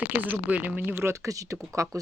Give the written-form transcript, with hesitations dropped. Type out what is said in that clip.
Таке зробили? Мені в рот, кажіть, таку каку.